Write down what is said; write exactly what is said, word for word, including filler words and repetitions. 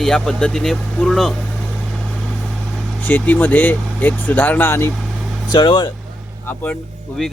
या पद्धतीने पूर्ण शेतीमध्ये एक सुधारणा आणि चळवळ आपण उभी.